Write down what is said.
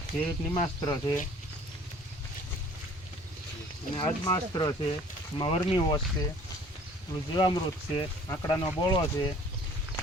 જૈવિક નિમાસ્ત્ર છે અને અજમાસ્ત્ર છે, એમાં વર્મી વોશ છે, પેલું જીવામૃત છે, આંકડાનો બોળો છે.